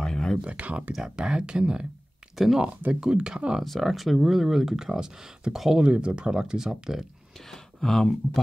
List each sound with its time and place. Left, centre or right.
0.0 s a sound: centre
0.4 s speech: right
1.0 s speech: centre
2.3 s speech: centre
2.8 s speech: right
3.6 s speech: centre
5.8 s speech: right
7.5 s speech: centre